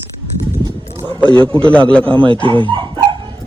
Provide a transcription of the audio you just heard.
बाबा, हे कुठं लागला का माहिती भाई.